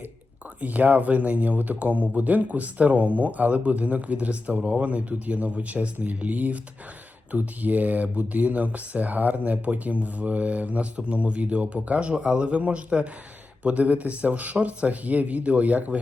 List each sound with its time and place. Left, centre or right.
0.6 s speech: right